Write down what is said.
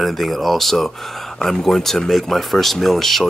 Anything at all. So I'm going to make my first meal and show